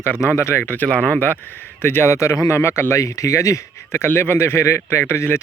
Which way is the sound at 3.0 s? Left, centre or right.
Left.